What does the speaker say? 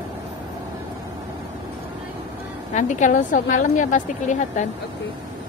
Nanti kalau malam ya pasti kelihatan. Oke.